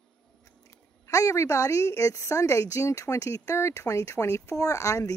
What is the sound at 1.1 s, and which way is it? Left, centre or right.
Speech, left.